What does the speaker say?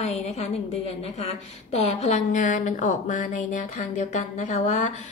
นะคะ 1 เดือนนะคะ แต่พลังงานมันออกมาในแนวทางเดียวกันนะคะว่า